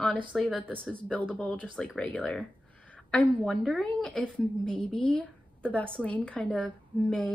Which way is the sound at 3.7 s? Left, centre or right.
Centre.